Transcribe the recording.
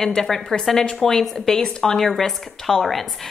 in different percentage points based on your risk tolerance.